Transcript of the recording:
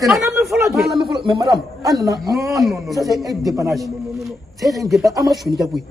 An lamɛn fɔlɔ kɛ. An lamɛn fɔlɔ, mais madame, an nana. Non, non, non. Ça, c'est un dépannage. Non, non, non, non. C'est un dépannage. An ma sonyali kɛ koyi.